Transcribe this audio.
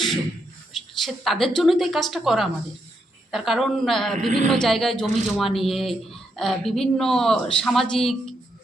সে তাদের জন্যই তো এই কাজটা করা আমাদের। তার কারণ বিভিন্ন জায়গায় জমি জমা নিয়ে বিভিন্ন সামাজিক।